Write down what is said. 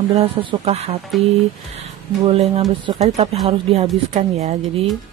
Ngambil sesuka hati, boleh ngambil sesuka hati tapi harus dihabiskan ya. Jadi.